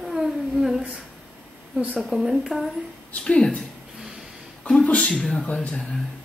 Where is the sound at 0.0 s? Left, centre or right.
Centre.